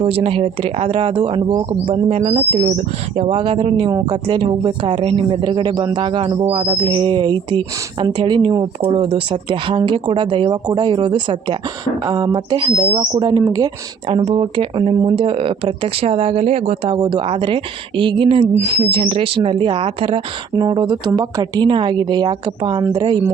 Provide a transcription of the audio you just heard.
ಜನ ಹೇಳ್ತೀರಿ. ಆದ್ರೆ ಅದು ಅನುಭವಕ್ಕೆ ಬಂದ ಮೇಲೆನೇ ತಿಳಿಯೋದು. ಯಾವಾಗಾದರೂ ನೀವು ಕತ್ಲೆಯಲ್ಲಿ ಹೋಗ್ಬೇಕಾದ್ರೆ ನಿಮ್ಮ ಎದುರುಗಡೆ ಬಂದಾಗ ಅನುಭವ ಆದಾಗಲೇ ಹೇ ಐತಿ ಅಂಥೇಳಿ ನೀವು ಒಪ್ಕೊಳ್ಳೋದು ಸತ್ಯ. ಹಾಗೆ ಕೂಡ ದೈವ ಕೂಡ ಇರೋದು ಸತ್ಯ. ಮತ್ತು ದೈವ ಕೂಡ ನಿಮಗೆ ಅನುಭವಕ್ಕೆ ನಿಮ್ಮ ಮುಂದೆ ಪ್ರತ್ಯಕ್ಷ ಆದಾಗಲೇ ಗೊತ್ತಾಗೋದು. ಆದರೆ ಈಗಿನ ಜನ್ರೇಷನಲ್ಲಿ ಆ ಥರ ನೋಡೋದು ತುಂಬ ಕಠಿಣ ಆಗಿದೆ. ಯಾಕಪ್ಪ ಅಂದರೆ ಈ.